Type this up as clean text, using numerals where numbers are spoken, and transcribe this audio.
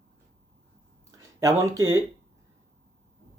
এমনকি।